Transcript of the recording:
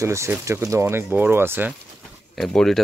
শেপটা কিন্তু অনেক বড় আছে, এই বডিটা।